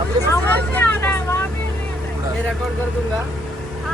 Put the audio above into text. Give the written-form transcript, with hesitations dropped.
आवाज नहीं आ रहा है वहाँ पे, नहीं आता है। मैं रिकॉर्ड कर दूंगा.